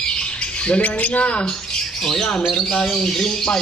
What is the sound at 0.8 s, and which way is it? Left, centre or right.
Speech, left.